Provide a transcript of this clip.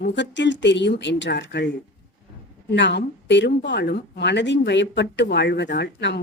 முகத்தில் தெரியும் என்றார்கள். நாம் பெரும்பாலும் மனதின் வயப்பட்டு வாழ்வதால் நம்